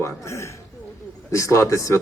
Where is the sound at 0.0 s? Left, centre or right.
Left.